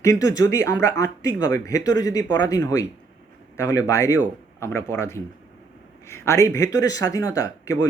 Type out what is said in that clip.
কিন্তু যদি আমরা আত্মিকভাবে ভেতরে যদি পরাধীন হই, তাহলে বাইরেও আমরা পরাধীন। আর এই ভেতরের স্বাধীনতা কেবল